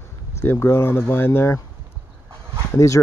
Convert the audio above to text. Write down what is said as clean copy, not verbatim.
See them growing on the vine there? And these are